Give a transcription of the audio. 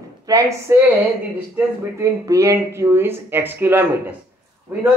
Friends, say the distance between P and Q is x kilometers. We know